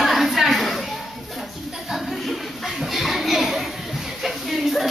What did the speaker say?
Вытягивай.